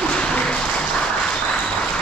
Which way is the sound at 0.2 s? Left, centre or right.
Left.